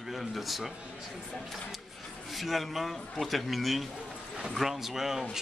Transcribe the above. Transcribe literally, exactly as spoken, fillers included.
De ça. Finalement, pour terminer, Groundswell.